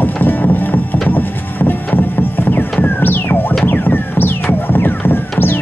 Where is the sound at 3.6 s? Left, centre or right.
Left.